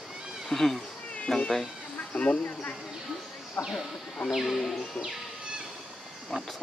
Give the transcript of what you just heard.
ហ្នឹងទេ មុនអានោះមួយ។ អត់។